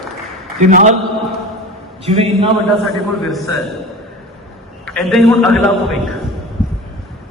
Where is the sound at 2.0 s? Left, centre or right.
Centre.